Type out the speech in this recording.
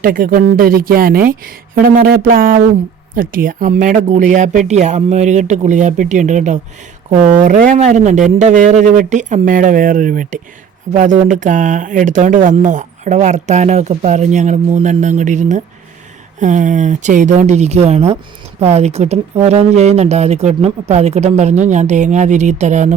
ഒക്കെ കൊണ്ടിരിക്കാനേ. ഇവിടെ നിറയെ പ്ലാവും ഒക്കെയാണ്. അമ്മയുടെ ഗുളികാപ്പെട്ടിയാണ്. അമ്മ ഒരു കെട്ട് ഗുളികാപ്പെട്ടിയുണ്ട് കേട്ടോ. കുറേ മരുന്നുണ്ട്. എന്റെ വേറൊരു പെട്ടി, അമ്മയുടെ വേറൊരു പെട്ടി. അപ്പോൾ അതുകൊണ്ട് എടുത്തോണ്ട് വന്നതാണ്. അവിടെ വർത്താനമൊക്കെ പറഞ്ഞ് ഞങ്ങൾ മൂന്നെണ്ണം കൂടി ഇരുന്ന് ചെയ്തുകൊണ്ടിരിക്കുകയാണ്. അപ്പോൾ ആദിക്കുട്ടൻ ഓരോന്ന് ചെയ്യുന്നുണ്ട്. ആദിക്കുട്ടനും അപ്പോൾ ആദിക്കുട്ടൻ പറഞ്ഞു ഞാൻ തേങ്ങ തിരുകി തരാമെന്ന്.